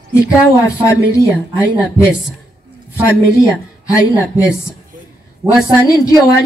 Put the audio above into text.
Ikawa familia haina pesa, familia haina pesa. Wasanii ndio.